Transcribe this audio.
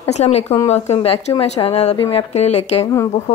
अस्सलाम वालेकुम, welcome back to my channel. अभी मैं आपके लिए लेके आई हूँ बहुत।